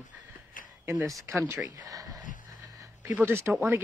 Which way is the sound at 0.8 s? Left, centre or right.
Right.